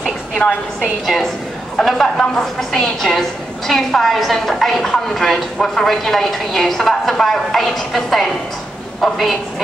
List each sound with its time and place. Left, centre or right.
0.4 s a woman's voice: left
1.0 s a woman's voice: centre